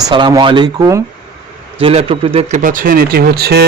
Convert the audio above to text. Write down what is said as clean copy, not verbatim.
আসসালামু আলাইকুম। যে ল্যাপটপটি দেখতে পাচ্ছেন এটি হচ্ছে